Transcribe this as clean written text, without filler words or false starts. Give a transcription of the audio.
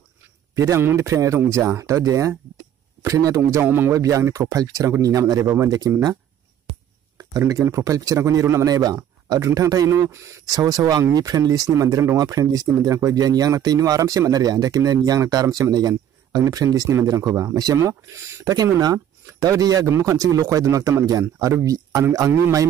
Biade angmingde friend add ong·ja. Da·ode friend add ong·ja ong·mangba bia angni profile picture-rangko nina man·areba mo indakemina. Aro indakemina profile picture-rangko nirona man·aiba. Aro dingtang dingtang ino sawa sawa angni friend list-ni manderang donga, friend list-ni manderangkoba bia niangna gita ino aramse man·aria. Indakemina niangna gita aramse man·aigen angni friend list-ni manderangkoba. Ma·siamo? Dakemina, da·ode ia gimikko an·ching lock ka·e donna gita man·gen. Aro angni mai